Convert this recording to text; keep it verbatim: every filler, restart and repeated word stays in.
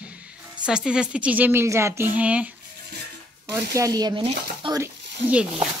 सस्ती सस्ती चीज़ें मिल जाती हैं। और क्या लिया मैंने, और ये लिया।